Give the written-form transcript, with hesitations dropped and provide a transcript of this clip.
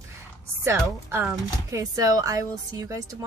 So, okay, so I will see you guys tomorrow.